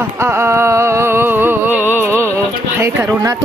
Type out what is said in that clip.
भाई करो ना।